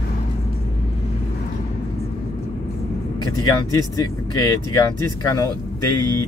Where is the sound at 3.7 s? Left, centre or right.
Centre.